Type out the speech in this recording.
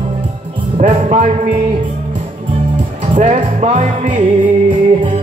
Stand by me. Stand by me.